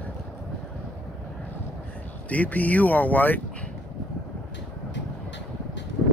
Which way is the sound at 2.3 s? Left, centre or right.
Left.